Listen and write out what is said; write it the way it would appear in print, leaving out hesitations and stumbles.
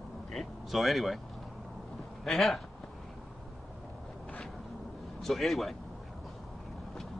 Okay. So anyway, hey Hannah. So anyway.